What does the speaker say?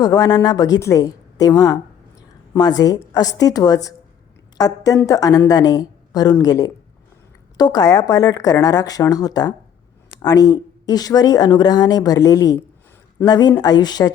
भगवानांना बघितले तेव्हा माझे अस्तित्वच अत्यंत आनंदाने भरून गेले. तो कायापालट करणारा क्षण होता आणि ईश्वरी अनुग्रहाने भरलेली नवीन आयुष्याची.